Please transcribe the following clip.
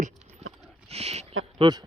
Dur.